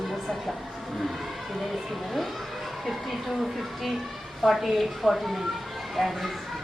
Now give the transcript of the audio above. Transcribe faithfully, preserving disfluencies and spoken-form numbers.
Members అట్లా విలేజెస్కి ఉన్నారు. Fifty to fifty, forty eight, forty nine average.